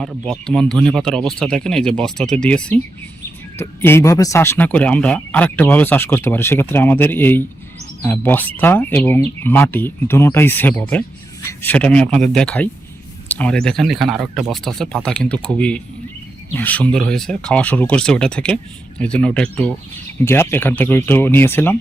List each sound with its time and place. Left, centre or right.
0.0 s speech: centre